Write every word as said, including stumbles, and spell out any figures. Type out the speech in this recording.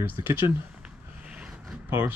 Here's the kitchen. Power.